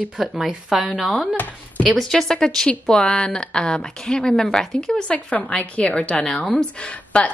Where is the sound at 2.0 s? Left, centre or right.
Centre.